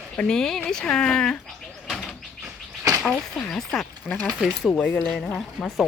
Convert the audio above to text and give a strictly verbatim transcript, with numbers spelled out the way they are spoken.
วันนี้นิชา เอาฝาสักนะคะ สวยๆกันเลยนะคะ มาส่ง